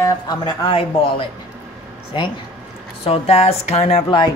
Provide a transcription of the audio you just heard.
I'm gonna eyeball it. See? So that's kind of like